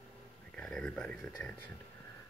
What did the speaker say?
I got everybody's attention.